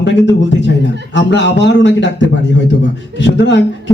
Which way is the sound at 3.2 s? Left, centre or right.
Left.